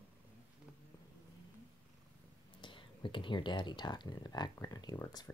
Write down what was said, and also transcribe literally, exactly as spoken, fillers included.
We can hear Daddy talking in the background. He works for